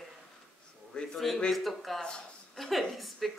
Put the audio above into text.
そう、 wait Think とか respect。